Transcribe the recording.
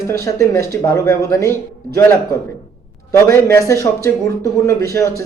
সাথে ম্যাচটি ভালো ব্যবধানেই জয়লাভ করবে। তবে ম্যাচের সবচেয়ে গুরুত্বপূর্ণ বিষয় হচ্ছে।